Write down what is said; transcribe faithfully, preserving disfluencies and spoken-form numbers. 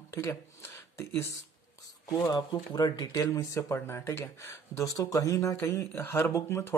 ठीक है। तो इसको आपको पूरा डिटेल में इससे पढ़ना है, ठीक है दोस्तों। कहीं ना कहीं हर बुक में थोड़ा।